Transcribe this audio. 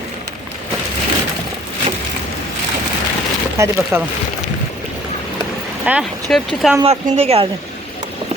Hadi bakalım. Heh, çöpçü tam vaktinde geldi.